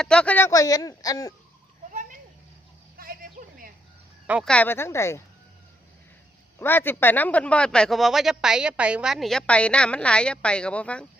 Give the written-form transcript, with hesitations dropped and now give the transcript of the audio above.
ตัวก็ยังก็เห็นอัน เอาไก่ไปทั้งใด ว่าสิไปน้ำเพิ่นบ่อยไปเขาบอกว่าอย่าไปอย่าไปวัดนี่อย่าไปน้ำมันหลายอย่าไปก็บ่ฟัง